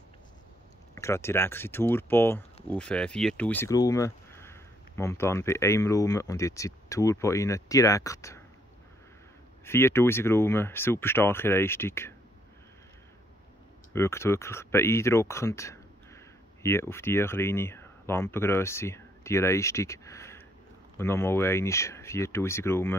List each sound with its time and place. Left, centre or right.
0.9 s speech: centre
9.7 s speech: centre
13.9 s speech: centre